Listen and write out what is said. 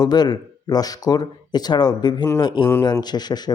রুবেল লস্কর, এছাড়াও বিভিন্ন ইউনিয়ন স্বেচ্ছাসেবক।